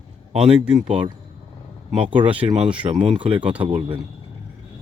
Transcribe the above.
অনেক দিন পর মকর রাশির মানুষরা মন খুলে কথা বলবেন।